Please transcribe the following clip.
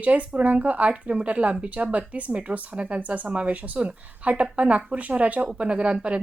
42.8 kilometre लांबीच्या 32 metro स्थानकांचा समावेश असून हा टप्पा नागपूर शहराच्या उपनगरांपर्यंत.